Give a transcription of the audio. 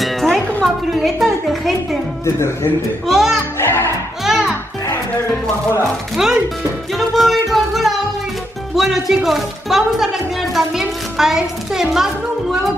Sabe como a fruleta detergente. Detergente. ¡Uah! ¡Ah! ¡Ay! Yo no puedo ver Coca-Cola hoy. Bueno, chicos, vamos a reaccionar también a este Magnum nuevo.